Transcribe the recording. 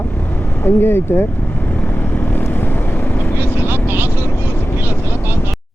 ಹಂಗೆ ಐತೆ. ನಮಗೆ ಸೆಲಾ ಪಾಸ್ವರೆಗೂ ಸಿಕ್ಕಿಲ್ಲ, ಸೆಲಾ ಪಾಸ್.